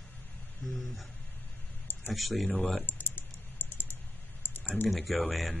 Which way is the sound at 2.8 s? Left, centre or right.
Left.